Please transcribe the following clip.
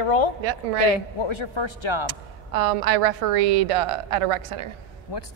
Roll? Yep, I'm ready. Okay. What was your first job? I refereed at a rec center. What's